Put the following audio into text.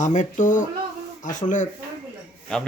আমের তো আসলে।